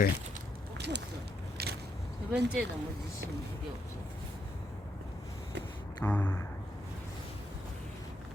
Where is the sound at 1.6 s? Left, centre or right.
Right.